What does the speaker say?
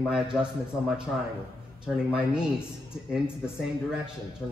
My adjustments on my triangle, turning my knees into the same direction, turning.